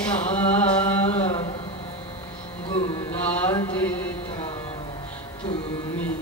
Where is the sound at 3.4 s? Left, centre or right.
Centre.